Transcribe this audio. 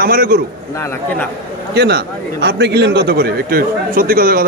আমারের গরু? না না, কেনা। কেনা। আপনি কিনলেন কত করে? একটু সত্যি কথা।